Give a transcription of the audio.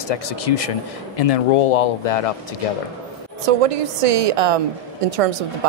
Execution, and then roll all of that up together. So what do you see in terms of the